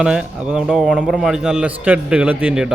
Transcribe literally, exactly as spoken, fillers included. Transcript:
ആണ്. അപ്പോൾ നമ്മുടെ ഓണം പ്രമാണിച്ച് നല്ല സ്റ്റഡുകൾ എത്തിയിട്ടുണ്ട് കേട്ടോ.